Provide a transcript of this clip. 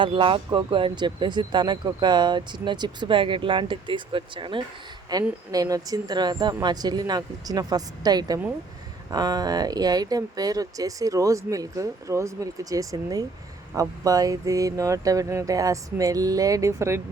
లాక్కోకు అని చెప్పేసి తనకు ఒక చిన్న చిప్స్ ప్యాకెట్ లాంటిది తీసుకొచ్చాను. అండ్ నేను వచ్చిన తర్వాత మా చెల్లి నాకు ఇచ్చిన ఫస్ట్ ఐటము, ఈ ఐటెం పేరు వచ్చేసి rose milk. Rose milk చేసింది. అబ్బా, ఇది నోట పెట్టినట్టే ఆ స్మెల్లే డిఫరెంట్.